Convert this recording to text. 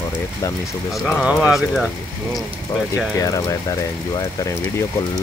और एकदम ही सुबह सुबह बारिश हो रही है। बहुत ही प्यारा वेदर है, एंजॉय करें वीडियो को।